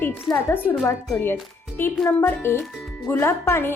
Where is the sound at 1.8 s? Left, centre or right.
Left.